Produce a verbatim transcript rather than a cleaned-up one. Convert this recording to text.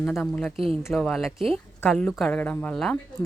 అన్నదమ్ములకి, ఇంట్లో వాళ్ళకి కళ్ళు కడగడం వల్ల.